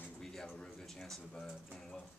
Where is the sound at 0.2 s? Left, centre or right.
Centre.